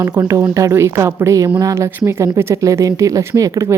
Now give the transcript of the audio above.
అనుకుంటూ ఉంటాడు. ఇక అప్పుడే యమున లక్ష్మి కనిపించట్లేదేంటి, లక్ష్మి ఎక్కడికి